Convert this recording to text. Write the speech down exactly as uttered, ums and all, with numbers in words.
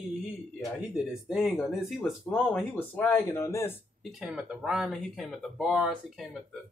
He, yeah, he did his thing on this. He was flowing. He was swagging on this. He came at the rhyming. He came at the bars. He came at the.